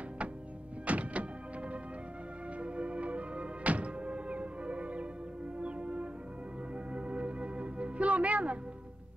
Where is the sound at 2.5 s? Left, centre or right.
Right.